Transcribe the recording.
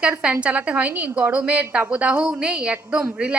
আর fan চালাতে হয়নি, গরমের দাবদাহও নেই, একদম রিল্যাক্স।